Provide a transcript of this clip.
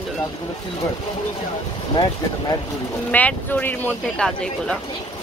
কাজগুলো silver mat, যেটা mat জরি, ম্যাট জরির মধ্যে কাজ এগুলো।